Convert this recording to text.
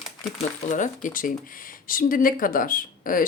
Dipnot olarak geçeyim. Şimdi ne kadar?